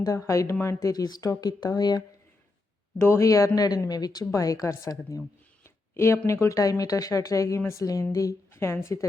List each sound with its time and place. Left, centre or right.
0.0 s a woman's voice: left
3.0 s speech: left
6.2 s a woman's voice: left